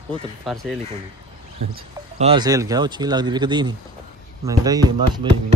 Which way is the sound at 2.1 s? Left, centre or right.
Centre.